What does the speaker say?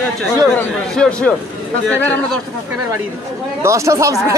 Sure sure. আমরা 10টা subscriber বাড়িয়ে দিচ্ছি। 10টা সাবস্ক্রাইবার।